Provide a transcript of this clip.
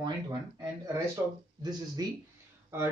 0.1, and rest of this is the